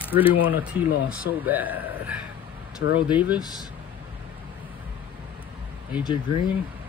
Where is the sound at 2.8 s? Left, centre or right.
Left.